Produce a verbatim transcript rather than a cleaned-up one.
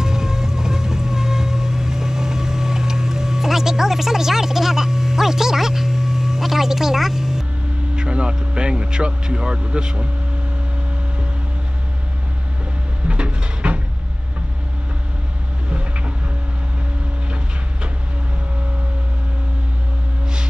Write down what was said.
It's a nice big boulder for somebody's yard if it didn't have that orange paint on it. That can always be cleaned off. Try not to bang the truck too hard with this one.